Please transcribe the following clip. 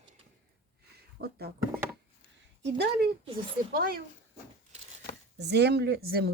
Отак от. І далі засипаю землею.